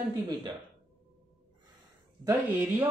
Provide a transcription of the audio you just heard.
Centimeter. The area